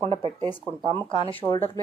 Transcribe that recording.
పెట్టేసుకుంటాము. కానీ షోల్డర్.